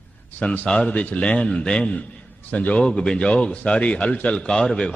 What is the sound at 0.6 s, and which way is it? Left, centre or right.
A man's voice, centre.